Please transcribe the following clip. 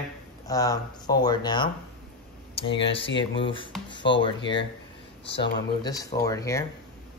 Forward now, and you're gonna see it move forward here. So I'm gonna move this forward here.